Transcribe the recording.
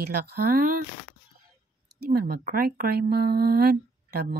Hilak ha. Di man mag-cry-cry man. Love.